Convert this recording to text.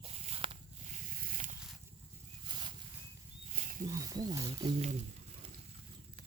น้ำก็ไหลจนล้น